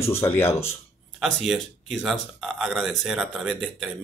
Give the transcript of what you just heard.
Sus aliados. Así es, quizás agradecer a través de este